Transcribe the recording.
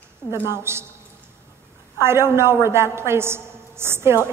The most. I don't know where that place still